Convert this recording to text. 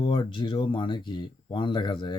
Power zero মানে কি? One লেখা যায়।